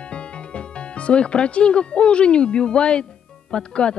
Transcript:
Своих противников он уже не убивает подкатом.